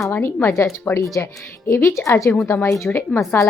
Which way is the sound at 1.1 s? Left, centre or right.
Left.